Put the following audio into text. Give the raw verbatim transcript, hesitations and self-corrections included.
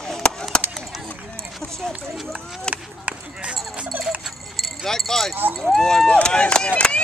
Zach Bice. Boy, Bice.